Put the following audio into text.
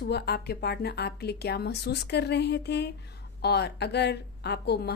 सुबह आपके पार्टनर आपके लिए क्या महसूस कर रहे थे और अगर आपको